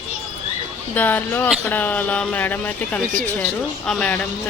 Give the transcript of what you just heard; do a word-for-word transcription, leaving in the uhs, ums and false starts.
దారిలో అక్కడ అలా మేడం అయితే కనిపించారు. ఆ మేడంతో.